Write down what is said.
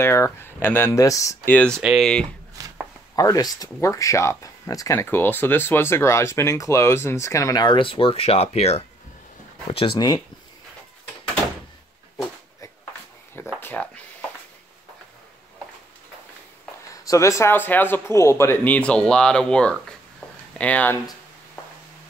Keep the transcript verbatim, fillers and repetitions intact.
There, and then this is a artist workshop. That's kinda cool. So this was the garage, been enclosed, and it's kind of an artist workshop here, which is neat. Oh, I hear that cat. So this house has a pool, but it needs a lot of work. And